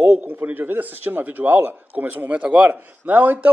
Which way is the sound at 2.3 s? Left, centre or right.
Right.